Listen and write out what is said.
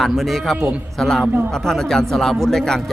านมื้อนี้ครับผมสลาวุธท่านอาจารย์สลาวุธและกลางใจ